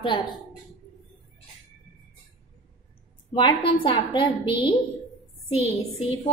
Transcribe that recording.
What comes after B? C. C for